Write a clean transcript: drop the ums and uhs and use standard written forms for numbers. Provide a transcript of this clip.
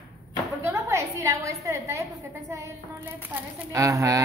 Porque uno puede decir, hago este detalle porque tal si a él no le parece bien. Ajá.